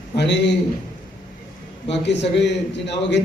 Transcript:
आणि बाकी सगळेची नावं घेत.